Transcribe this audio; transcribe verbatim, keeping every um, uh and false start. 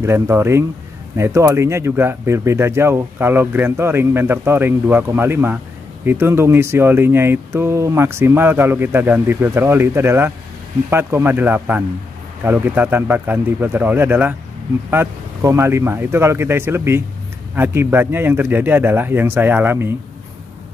Grand Touring. Nah, itu olinya juga berbeda jauh. Kalau Grand Touring, Panther Touring dua koma lima, itu untuk ngisi olinya itu maksimal kalau kita ganti filter oli itu adalah empat koma delapan. Kalau kita tanpa ganti filter oli adalah empat koma lima. Itu kalau kita isi lebih, akibatnya yang terjadi adalah yang saya alami.